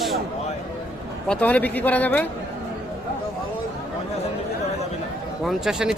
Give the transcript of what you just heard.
কত হলে বিক্রি করা যাবে? 50-এর।